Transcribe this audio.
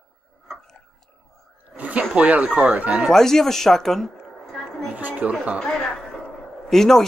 He can't pull you out of the car, can he? Why does he have a shotgun? He just killed a cop. He's